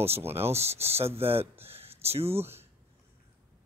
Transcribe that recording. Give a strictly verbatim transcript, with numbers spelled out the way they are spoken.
Someone else said that too.